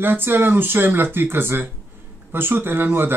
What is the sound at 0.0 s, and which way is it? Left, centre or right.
Speech, right.